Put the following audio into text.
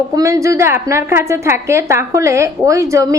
Documents যদি আপনার কাছে থাকে তাহলে ওই জমি।